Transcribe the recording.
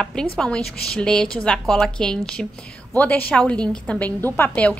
Principalmente com estilete, usar cola quente. Vou deixar o link também do papel.